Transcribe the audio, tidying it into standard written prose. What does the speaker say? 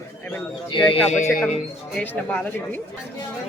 I mean శివయ్యకి అభిషేకం చేసిన మాలలు ఇవి.